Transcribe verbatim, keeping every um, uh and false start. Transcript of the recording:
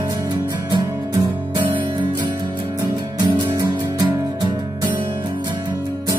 (no speech)